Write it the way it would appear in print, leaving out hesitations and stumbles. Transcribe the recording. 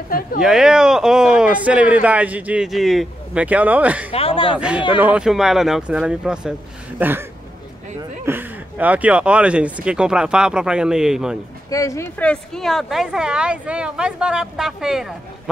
E aí, ô celebridade de... Como é que é o nome? Caldazinha. Eu não vou filmar ela não, porque senão ela me processa. Aqui, ó. Olha, gente, você quer comprar... Fala a propaganda aí, mano. Queijinho fresquinho, ó, R$ 10, hein? É o mais barato da feira.